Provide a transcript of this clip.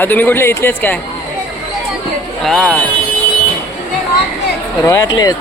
तुम्ही कुठले, इथलेच काय? हा, रोह्यातलेच.